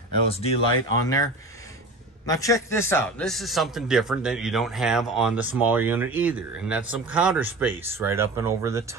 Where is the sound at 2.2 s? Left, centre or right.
Centre.